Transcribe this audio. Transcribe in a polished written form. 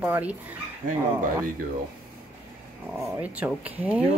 Body. Hang on, baby girl. Oh, it's okay.